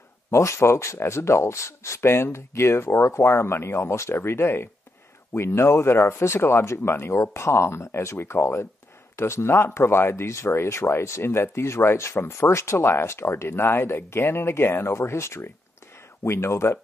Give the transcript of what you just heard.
Most folks, as adults, spend, give, or acquire money almost every day. We know that our physical object money, or POM as we call it, does not provide these various rights in that these rights from first to last are denied again and again over history. We know that